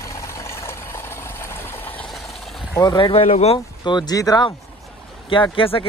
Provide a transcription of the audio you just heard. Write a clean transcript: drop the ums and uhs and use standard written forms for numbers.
और राइट भाई लोगों, तो जीत राम क्या कैसा।